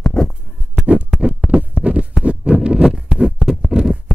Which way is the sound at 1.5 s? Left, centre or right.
Right.